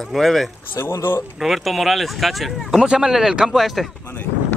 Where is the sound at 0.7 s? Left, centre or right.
Left.